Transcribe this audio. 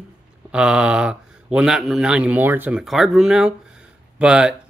Well, not anymore. It's in my card room now. But